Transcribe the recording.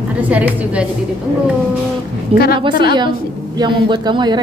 Ada series juga, jadi ditunggu. Mungkin apa sih yang membuat kamu akhirnya